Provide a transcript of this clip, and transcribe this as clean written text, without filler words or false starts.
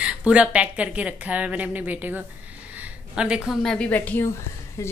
पूरा पैक करके रखा है मैंने अपने बेटे को। और देखो मैं भी बैठी हूँ।